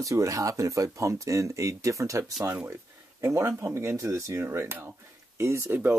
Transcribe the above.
See what would happen if I pumped in a different type of sine wave. And what I'm pumping into this unit right now is about